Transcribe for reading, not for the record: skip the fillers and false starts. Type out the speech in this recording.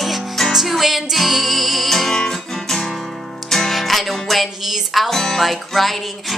To Andy. And when he's out bike riding,